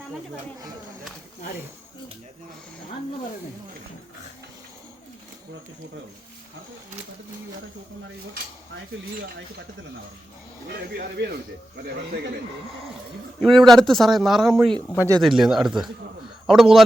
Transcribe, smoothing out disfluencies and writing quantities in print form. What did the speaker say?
ഇവിടെ അടുത്ത് സാറേ, നാറാണംമൂഴി പഞ്ചായത്തില്ലേ അടുത്ത്, അവിടെ മൂന്നാല്.